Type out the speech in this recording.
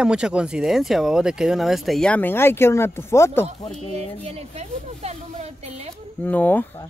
Mucha coincidencia, vos, de que de una vez te llamen. Ay, quiero una tu foto. No, y en el Facebook no está el número de teléfono. No.